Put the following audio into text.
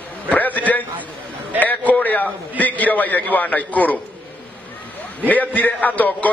President ekũrĩa thingira wa iregi wa Naikuru nĩetire atongoria.